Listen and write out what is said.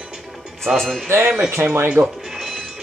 Sauceman, damn it, came my angle.